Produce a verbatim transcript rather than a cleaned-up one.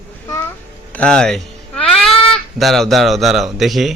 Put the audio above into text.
তাই? দাঁড়াও দাঁড়াও দাঁড়াও, দেখি।